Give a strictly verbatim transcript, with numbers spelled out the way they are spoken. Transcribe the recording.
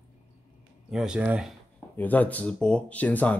因为现在有在直播线上。